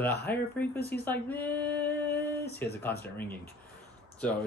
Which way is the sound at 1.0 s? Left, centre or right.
Centre.